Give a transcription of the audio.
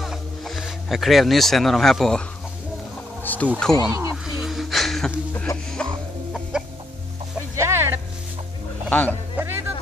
Jag klev nyss en av de här på stortån. Hjälp! Han. Jag är rädd att